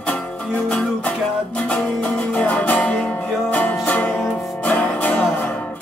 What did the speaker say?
You look at me and think yourself better.